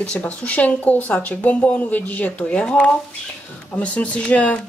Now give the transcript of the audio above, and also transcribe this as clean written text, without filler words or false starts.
Třeba sušenku, sáček bonbonů, vědí, že je to jeho. A myslím si, že